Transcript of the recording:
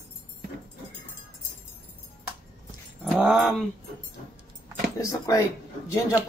This look like ginger.